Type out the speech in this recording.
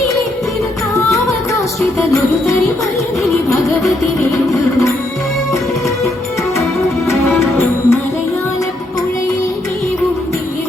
എന്തിനു താവകാശ്രിതനൊരു തരി ഭയമിനി ഭഗവതി വേണ്ടു. മലയാളപ്പുഴയിൽ മേവും.